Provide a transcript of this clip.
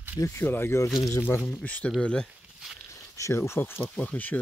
Döküyorlar gördüğünüz gibi, bakın üstte böyle şöyle ufak ufak, bakın şöyle.